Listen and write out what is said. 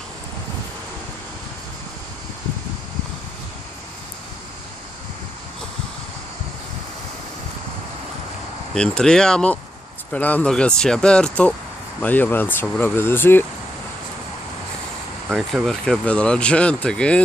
Entriamo sperando che sia aperto, ma io penso proprio di sì, anche perché vedo la gente che